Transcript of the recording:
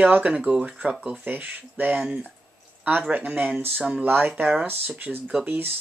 You are going to go with tropical fish, then I'd recommend some livebearers such as guppies,